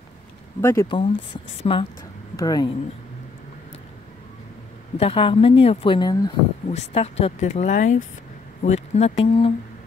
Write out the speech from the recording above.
BodyBones Smart Brain. There are many of women who started their life with nothing.